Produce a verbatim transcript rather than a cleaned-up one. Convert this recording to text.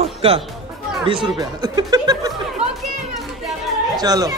पक्का बीस रुपया। चलो।